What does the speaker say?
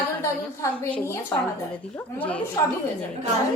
কাজল টাজল থাকবে নিয়ে সেগুলো পায়েল বলে দিল 6000, মানে যে মোটামুটি সবই হয়ে যাবে।